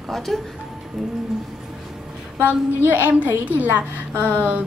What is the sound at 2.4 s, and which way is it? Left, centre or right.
A woman's voice, right.